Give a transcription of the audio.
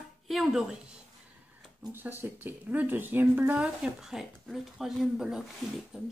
et en doré. Donc ça, c'était le deuxième bloc. Après, le troisième bloc, il est comme